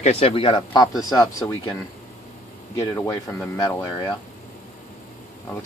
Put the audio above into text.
Like I said, we got to pop this up so we can get it away from the metal area. It looks